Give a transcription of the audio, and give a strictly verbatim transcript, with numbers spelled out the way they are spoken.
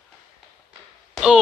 Oh.